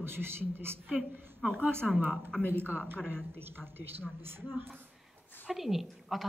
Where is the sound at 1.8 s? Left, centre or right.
Centre.